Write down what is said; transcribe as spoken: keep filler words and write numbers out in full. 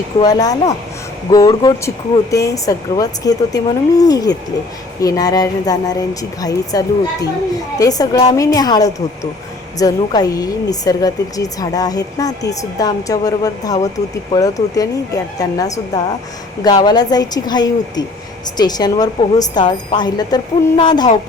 चिकूवाला आला. गोड गोड चिकू होते, सर्वच घेत होते म्हणून मीही घेतले. येणाऱ्या जाणाऱ्यांची घाई चालू होती, ते सगळं आम्ही निहाळत होतो. जणू काही निसर्गातील जी झाडं आहेत ना, ती सुद्धा आमच्याबरोबर धावत होती, पळत होती आणि त्यांनासुद्धा गावाला जायची घाई होती. स्टेशनवर पोहोचताच पाहिलं तर पुन्हा धावपळ.